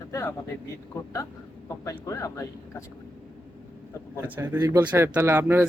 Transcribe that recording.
সাথে আমাদের গ্রিড কোডটা কম্পাইল করে আমরা এই কাজ করি। তারপর বলেন। আচ্ছা ইকবাল সাহেব, তাহলে আপনারা।